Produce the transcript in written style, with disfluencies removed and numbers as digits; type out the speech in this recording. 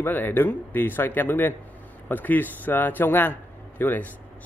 Bác để đứng thì xoay tem đứng lên, còn khi treo ngang thì có thể.